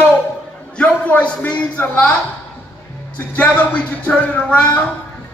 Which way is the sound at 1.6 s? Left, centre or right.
Centre.